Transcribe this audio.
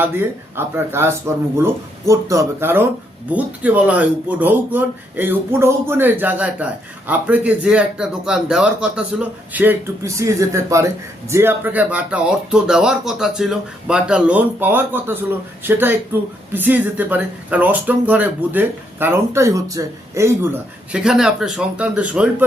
দিয়ে আপনার কাজকর্মগুলো করতে হবে। কারণ বুধকে বলা হয় উপঢৌকন। এই উপঢৌকনের জায়গাটায় আপনাকে যে একটা দোকান দেওয়ার কথা ছিল সে একটু পিছিয়ে যেতে পারে, যে আপনাকে বা একটা অর্থ দেওয়ার কথা ছিল বা একটা লোন পাওয়ার কথা ছিল সেটা একটু পিছিয়ে যেতে পারে। কারণ অষ্টম ঘরে বুধের কারণটাই হচ্ছে এইগুলা। সেখানে আপনার সন্তানদের শরীর।